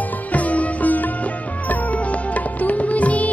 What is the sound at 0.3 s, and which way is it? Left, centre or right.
Music, left.